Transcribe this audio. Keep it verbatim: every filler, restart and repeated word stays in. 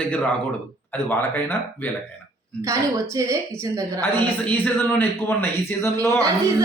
దగ్గర రాకూడదు. అది వాళ్ళకైనా వీళ్ళకైనా. కానీ వచ్చేదే కిచెన్ దగ్గర. అది ఈ ఈ సీజన్ లోనే ఎక్కువ ఉన్నాయి. ఈ సీజన్ లో. మిగతా.